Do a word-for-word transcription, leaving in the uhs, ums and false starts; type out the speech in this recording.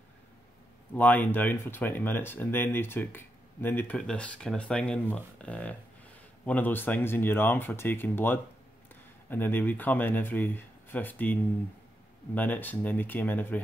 Lying down for twenty minutes, and then they took, and then they put this kind of thing in, uh, one of those things in your arm for taking blood, and then they would come in every fifteen minutes, and then they came in every